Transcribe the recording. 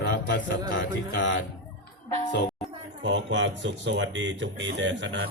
พระสังฆาธิการ ทรงขอความสุขสวัสดีจงมีแด่คณะ